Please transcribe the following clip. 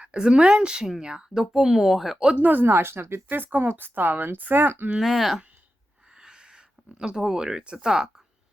Зменшення допомоги однозначно під тиском обставин. Це не обговорюється. Так.